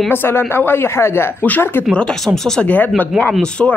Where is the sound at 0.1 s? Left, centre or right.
Left.